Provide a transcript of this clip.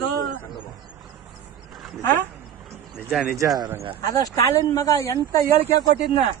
ನಿಜ ನಿಜ ರಂಗ. ಅದ ಸ್ಟಾಲಿನ್ ಮಗ ಎಂತ ಹೇಳಿಕೆ ಕೊಟ್ಟಿದ್ನ.